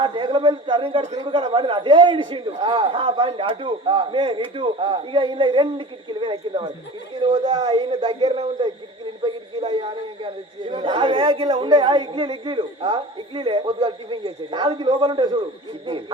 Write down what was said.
టేకల పల్లి టర్నింగ్ కాడ తిరుగుడు కాడ బండి అదే ఇడిసిండు. ఆ బండి అటు, మేము ఇటు. ఇక ఇలా రెండు కిటికీలు వేరే కింద పడి. కిటికీలు పోతే అయిన దగ్గరనే ఉంటాయి కిటికీలు, ఇనుప కిటికీలు అయ్యా అని ఇంకా తెచ్చి. అవే గిల్ల ఉండే ఇడ్లీలు ఇడ్లీలు. ఆ? ఇడ్లీలే. పొద్దుగాల టిఫిన్ చేసేది. నాలుగు లోపల ఉంటాయి చూడు.